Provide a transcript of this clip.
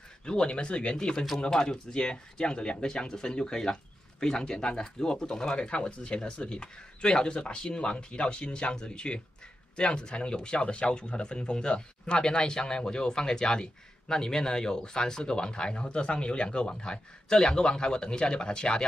如果你们是原地分蜂的话，就直接这样子两个箱子分就可以了，非常简单的。如果不懂的话，可以看我之前的视频。最好就是把新王提到新箱子里去，这样子才能有效的消除它的分蜂热。那边那一箱呢，我就放在家里，那里面呢有3、4个王台，然后这上面有2个网台，这2个网台我等一下就把它掐掉。